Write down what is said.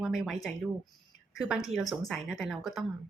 ว่าไม่ไว้ใจลูก คือบางทีเราสงสัยนะแต่เราก็ต้อง